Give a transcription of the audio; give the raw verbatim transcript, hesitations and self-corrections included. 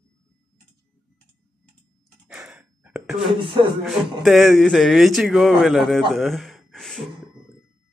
Tú me dices, güey. Te dice, bien chingón, güey, la neta.